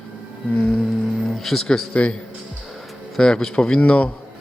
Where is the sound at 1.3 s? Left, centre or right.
Centre.